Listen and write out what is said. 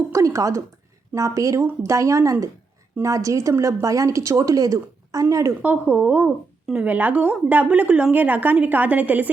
కుక్కని కాదు. నా పేరు దయానంద్. నా జీవితంలో భయానికి చోటు లేదు అన్నాడు. ఓహో, నువ్వెలాగూ డబ్బులకు లొంగే రకానివి కాదని తెలిసి.